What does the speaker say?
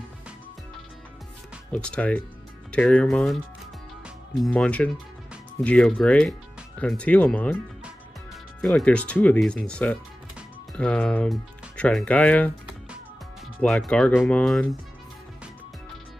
Looks tight. Terriermon, Munchin, Geo Grey, Antylamon. I feel like there's two of these in the set. Trident Gaia, Black Gargomon,